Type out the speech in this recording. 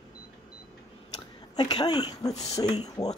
Okay, let's see what